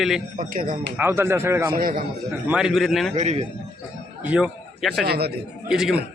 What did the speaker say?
पक्क्या कामाला. आवताल त्या सगळ्या काम. सगळ्या कामाला. मारीत बिरीत नाही ना? गरीब आहे. यो एकटाच आहे. याची किंमत?